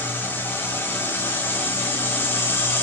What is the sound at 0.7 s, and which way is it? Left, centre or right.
Music, left.